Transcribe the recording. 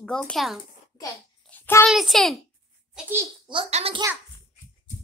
Go count. Okay. Count to 10. Okay, look, I'm gonna count.